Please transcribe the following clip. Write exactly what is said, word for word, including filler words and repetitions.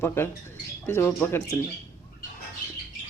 पकड, तिच्या पप्पाकडचं नाही.